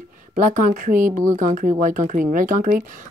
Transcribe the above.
Black concrete, blue concrete, white concrete, and red concrete.